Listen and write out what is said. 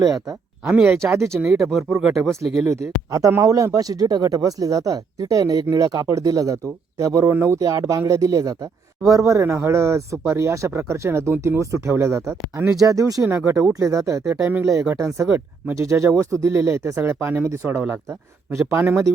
आता आम्ही यायच्या आधीच ना इथं भरपूर घट बसले गेले होते. आता मावल्यांपाशी जिथं घट बसले जातात तिथं आहे ना एक निळा कापड दिला जातो, त्याबरोबर 9 ते 8 बांगड्या दिल्या जातात. बरोबर आहे ना हळद, सुपारी अशा प्रकारचे ना 2-3 वस्तू ठेवल्या जातात. आणि ज्या दिवशी ना घट उठले जातात त्या टायमिंगला या घटांसकट म्हणजे ज्या ज्या वस्तू दिलेल्या आहेत त्या सगळ्या पाण्यामध्ये सोडावं लागतात. म्हणजे पाण्यामध्ये.